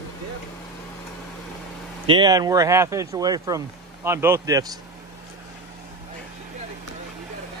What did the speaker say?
Yeah, and we're a half inch away from on both diffs.